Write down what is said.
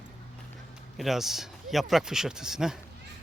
Biraz yaprak fışırtısına.